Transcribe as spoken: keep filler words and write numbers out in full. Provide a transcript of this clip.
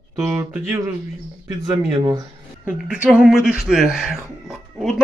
То тоді вже під заміну. До чого ми дійшли? Одна